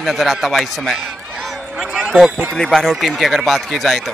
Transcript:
नजर आता हुआ इस समय कोटपुतली बहरोड टीम की अगर बात की जाए तो।